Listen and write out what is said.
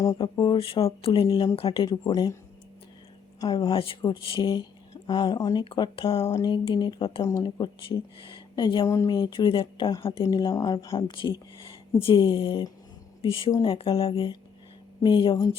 জামা কাপড় সব তুলে নিলাম খাটের উপরে, আর ভাঁজ করছি। আর অনেক কথা, অনেক দিনের কথা মনে করছি। যেমন মেয়ের চুড়িদারটা হাতে নিলাম আর ভাবছি যে ভীষণ একা লাগে। মেয়ে যখন।